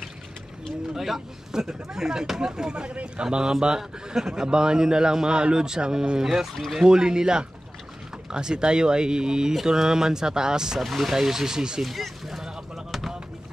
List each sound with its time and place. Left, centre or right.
0.9 s a man's voice: centre
10.8 s speech: centre
11.8 s a sound: centre